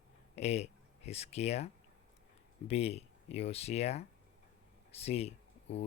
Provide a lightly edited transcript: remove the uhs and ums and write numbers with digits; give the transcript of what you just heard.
ఏ హిజ్కియా, బి యోషియా, సి.